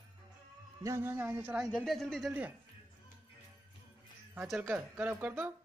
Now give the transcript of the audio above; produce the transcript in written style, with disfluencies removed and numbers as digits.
यहाँ यहाँ यहाँ, चल, जल्दी आ, जल्दी जल्दी आ। हाँ चल कर कर, अब कर दो।